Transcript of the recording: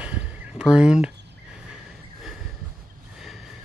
Pruned.